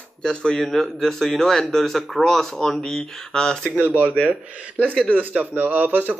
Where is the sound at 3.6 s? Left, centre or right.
Right.